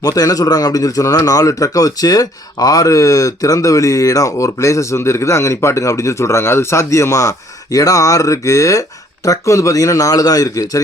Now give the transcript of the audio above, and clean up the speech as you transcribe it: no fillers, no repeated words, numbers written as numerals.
மொத்தம் என்ன சொல்கிறாங்க அப்படின்னு சொல்லி சொன்னோன்னா, 4 ட்ரக்கை வச்சு 6 திறந்த வெளி இடம் ஒரு பிளேசஸ் வந்து இருக்குது, அங்கே நிப்பாட்டுங்க அப்படின்னு சொல்லி சொல்கிறாங்க. அது சாத்தியமா? இடம் 6 இருக்குது, ட்ரக் வந்து பார்த்தீங்கன்னா 4 தான் இருக்குது. சரி.